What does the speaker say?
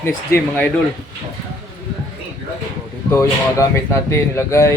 Fitness gym, mga idol. So, dito yung mga gamit natin nilagay.